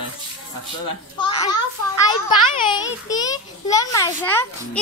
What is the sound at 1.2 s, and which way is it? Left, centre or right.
A child's voice, centre.